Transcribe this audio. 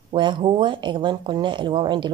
وهو أيضا قلنا الواو عند.